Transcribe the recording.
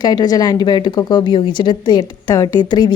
ആയിട്ടുള്ള ചില ആൻറ്റിബയോട്ടിക്കൊക്കെ ഉപയോഗിച്ചിട്ട് 33.